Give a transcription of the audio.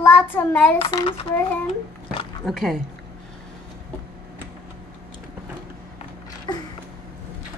Lots of medicines for him. Okay.